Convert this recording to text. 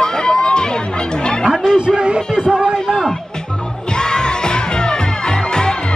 I need you to hit this one right now.